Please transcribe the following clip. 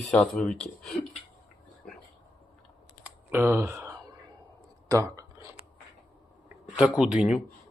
Великі. Так. Таку диню.